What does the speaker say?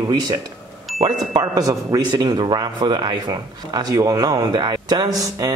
Reset. What is the purpose of resetting the RAM for the iPhone? As you all know, the XS.